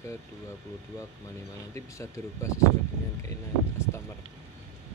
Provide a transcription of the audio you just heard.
ke 22,5. Nanti bisa dirubah sesuai dengan keinginan customer.